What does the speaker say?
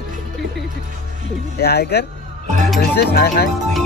हे हाय कर प्रिन्सेस, हाय हाय.